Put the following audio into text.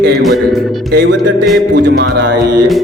70 78 06.